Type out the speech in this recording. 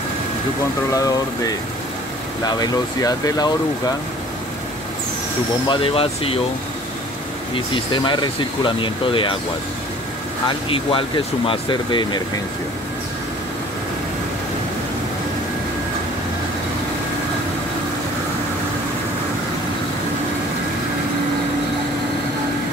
Y su controlador de la velocidad de la oruga, su bomba de vacío y sistema de recirculamiento de aguas, al igual que su máster de emergencia.